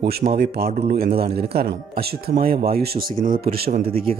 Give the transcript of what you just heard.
ഊഷ്മാവേ പാടുള്ളൂ എന്നതാണ് ഇതിന് കാരണം. അശുദ്ധമായ വായു ശ്വസിക്കുന്നത് പുരുഷവന്ധ്യതയ്ക്ക്